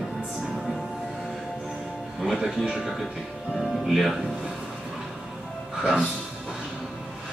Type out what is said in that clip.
Мы такие же, как и ты. Лен. Хан.